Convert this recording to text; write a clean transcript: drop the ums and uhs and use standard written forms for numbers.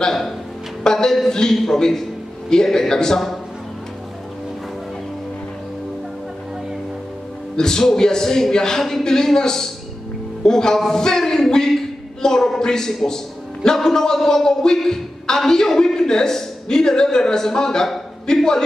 But then flee from it. Iepe kabisa. And so we are saying we are having believers who have very weak moral principles. Na kuna watu wako weak, and hiyo weakness ni ile Reverend anasemanga people are.